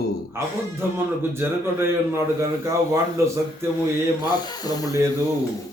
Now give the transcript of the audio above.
అబద్ధమునకు జనకుడై ఉన్నాడు కనుక వానిలో సత్యము ఏ మాత్రము లేదు.